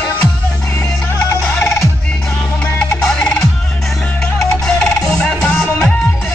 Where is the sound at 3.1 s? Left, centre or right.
Centre.